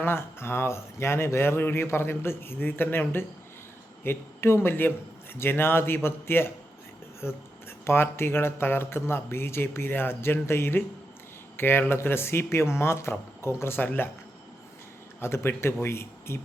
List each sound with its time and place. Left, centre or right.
0.0 s speech: left
15.2 s speech: left